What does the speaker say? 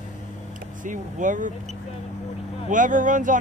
See, whoever runs on.